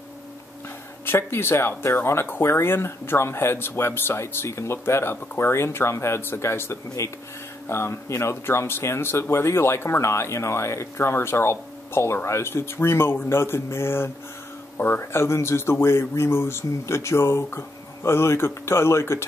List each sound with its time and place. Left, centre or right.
1.0 s speech: left